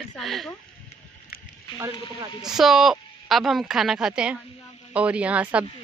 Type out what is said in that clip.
सो अब हम खाना खाते हैं और यहाँ सब।